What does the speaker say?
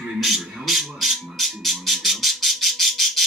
Remembered how it was not too long ago.